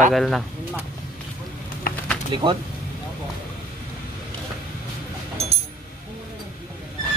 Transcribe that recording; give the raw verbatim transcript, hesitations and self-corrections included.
Tagal na. Likod?